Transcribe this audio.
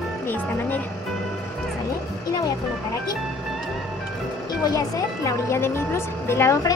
De esta manera, ¿sale? Y la voy a colocar aquí. Y voy a hacer la orilla de mi blusa del lado frente.